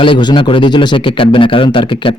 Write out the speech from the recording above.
ঘোষণা করে দিয়েছিল সে কেক কাটবে না, কারণ তার কেক।